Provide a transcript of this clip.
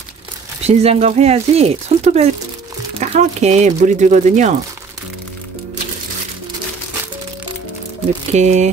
비닐장갑 해야지 손톱에 까맣게 물이 들거든요. 이렇게.